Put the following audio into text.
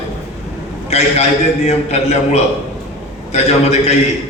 काही कायदे नियम ठरल्यामुळं त्याच्यामध्ये काही.